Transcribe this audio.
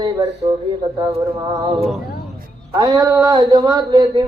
যাইবার তৌফিক আতা ফরমাও। আয় আল্লাহ, জমাত।